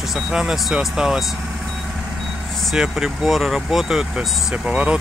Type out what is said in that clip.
Сохранность все осталось. Все приборы работают, то есть все повороты.